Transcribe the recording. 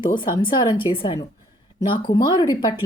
సంసారం చేశాను. నా కుమారుడి పట్ల.